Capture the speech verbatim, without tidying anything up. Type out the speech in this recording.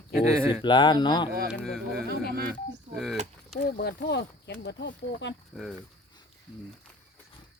ปูสิบล้านเนาะ เออเออเออ ปูเบอร์โทรเขียนเบอร์โทรปูก่อน เอออืม